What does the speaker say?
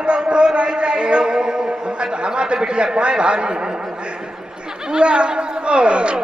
उठो नहीं चाहिए। हमारे तो बिटिया पाए भारी है। बुआ।